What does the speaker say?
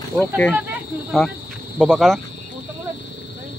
Okay. Ha? Baba ka na?